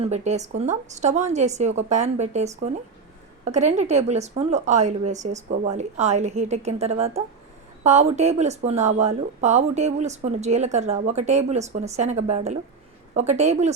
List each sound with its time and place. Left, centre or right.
0.0 s speech: right